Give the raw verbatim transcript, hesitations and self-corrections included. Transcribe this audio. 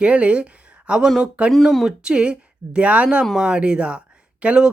ಕೇಳಿ ಅವನು ಕಣ್ಣು ಮುಚ್ಚಿ ಧ್ಯಾನ ಮಾಡಿದ. ಕೆಲವು.